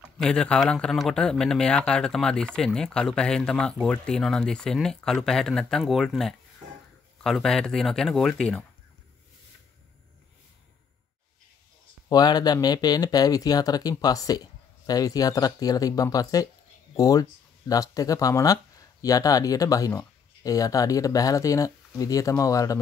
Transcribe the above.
මේ විදිහට කවලම් කරනකොට මෙන්න මේ ආකාරයට තමයි දිස් වෙන්නේ. කළු පැහැයෙන් තමයි ගෝල්ඩ් තියෙනවා නම් දිස් වෙන්නේ. කළු පැහැයට නැත්තම් ගෝල්ඩ් නෑ. කළු පැහැයට තියෙනවා කියන්නේ ගෝල්ඩ් තියෙනවා. ඔයාලට දැන් මේ පේන්නේ පැය 24කින් පස්සේ. පැය 24ක් තියලා තිබ්බන් පස්සේ ගෝල්ඩ් ඩස්ට් එක පමණක් යට අඩියට බහිනවා. ඒ යට අඩියට බැහැලා තියෙන විදිය තමයි ඔයාලට.